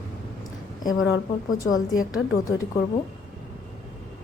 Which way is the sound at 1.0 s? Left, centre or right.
Left.